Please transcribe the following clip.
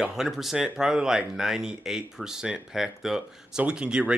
100%, probably like 98% packed up, so we can get ready.